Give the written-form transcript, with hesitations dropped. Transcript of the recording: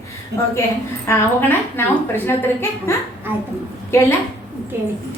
Okay, ಹೋಗೋಣ ನಾವು ಪ್ರಶ್ನೋತ್ತರಕ್ಕೆ. ಆಯ್ತಮ್ಮ. ಕೇಳಲ? ಕೇಳಿ.